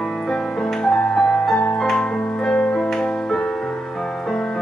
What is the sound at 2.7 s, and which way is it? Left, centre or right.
Music, centre.